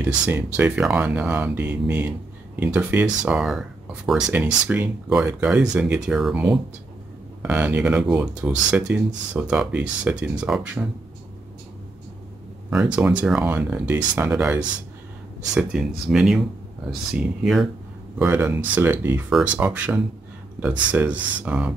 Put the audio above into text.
The same. So if you're on the main interface or of course any screen, go ahead guys and get your remote, and you're gonna go to settings. So tap the settings option. All right, so once you're on the standardized settings menu, as seen here, go ahead and select the first option that says